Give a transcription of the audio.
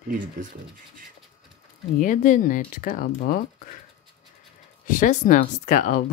Liczby zgodzić. Jedyneczka obok, szesnastka obok.